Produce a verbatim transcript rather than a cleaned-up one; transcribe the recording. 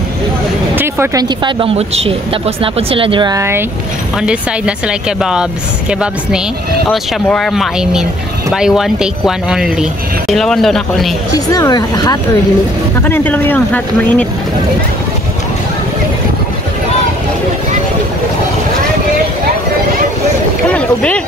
three for twenty-five ang butchi. Tapos napod sila dry. On this side na sila kebabs. Kebabs ni. O shawarma, I mean. Buy one, take one only. Ilawan daw na ako ni. Cheese na or hot or dili? Naka na yung yung hot, mainit. Come on, ube.